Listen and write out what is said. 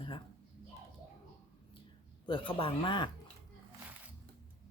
นะคะ เปลือกเขาบางมาก